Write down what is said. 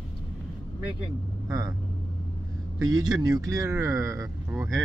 Making. हाँ, तो ये जो न्यूक्लियर वो है।